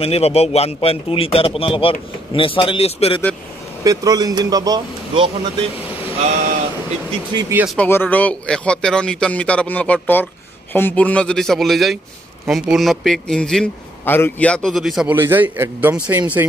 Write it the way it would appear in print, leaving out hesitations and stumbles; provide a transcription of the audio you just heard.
পাব। 1.2 লিটাৰ আপোনালোকৰ naturally aspirated petrol engine পাব দুয়োখনতে। 83 PS power আৰু 113 নিউটন মিটাৰ আপোনালোকৰ টৰ্ক। সম্পূৰ্ণ যদি চাবলৈ যায়, সম্পূৰ্ণ পেক ইঞ্জিন। আৰু ইয়াতো যদি চাবলৈ যায়, একদম ছেইম।